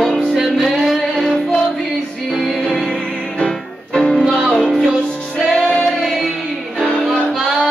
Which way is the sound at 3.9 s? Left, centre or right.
Centre.